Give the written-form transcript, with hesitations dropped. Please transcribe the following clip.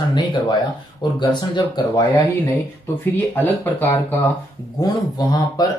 नहीं करवाया, और घर्षण जब करवाया ही नहीं तो फिर ये अलग प्रकार का गुण वहां पर